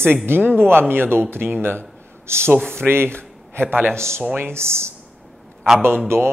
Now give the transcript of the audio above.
Seguindo a minha doutrina, sofrer retaliações, abandono.